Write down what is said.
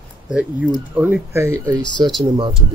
That you would only pay a certain amount of